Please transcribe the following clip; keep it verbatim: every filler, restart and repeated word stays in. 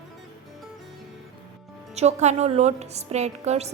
ચોખાનો લોટ સ્પ્રેડ કરશું.